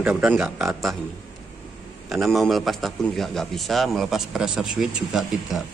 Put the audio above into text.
Mudah-mudahan nggak patah ini, karena mau melepas tabung juga nggak bisa, melepas pressure switch juga tidak.